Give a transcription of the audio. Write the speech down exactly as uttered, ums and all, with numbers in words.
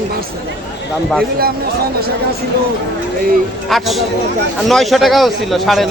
দাম বাড়ছে। এগুলো আপনার ছয় মাস আগে ছিল এই আটশো নয়শো টাকাও ছিল, সাড়ে।